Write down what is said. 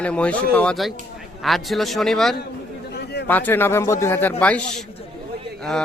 মহিষী পাওয়া যায়। আজ ছিল শনিবার, 5ই নভেম্বর 2022।